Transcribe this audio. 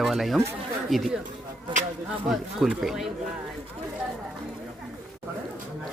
దేవాలయం ఇది కూలిపోయింది.